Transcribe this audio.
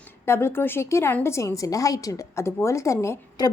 Double ക്രോഷ്യയ്ക്ക് 2 ചെയിൻസിന്റെ height ഉണ്ട്. അതുപോലെ തന്നെ ട്രിപ്പിൾ